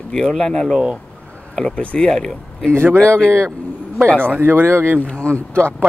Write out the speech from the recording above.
Violan a los presidiarios. Y yo creo que, bueno, yo creo que en todas partes.